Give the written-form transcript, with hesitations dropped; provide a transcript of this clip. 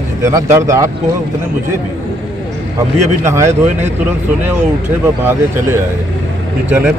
जितना दर्द आपको है उतने मुझे भी। हम भी अभी नहाए धोए नहीं, तुरंत सुने और उठे भागे चले आए कि चले।